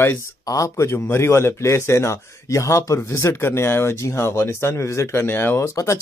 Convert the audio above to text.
Guys आपका जो मरी वाला प्लेस है ना, यहाँ पर विजिट करने आया हुआ। जी हाँ, अफगानिस्तान में विजिट करने आया हुआ। पता।